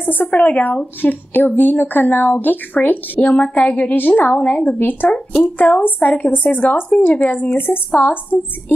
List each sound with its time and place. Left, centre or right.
0.0 s speech: left
4.7 s speech: left
7.5 s speech: left